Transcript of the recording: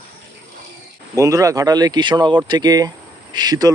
বন্ধুরা, ঘাটালের কৃষ্ণনগর থেকে শীতল।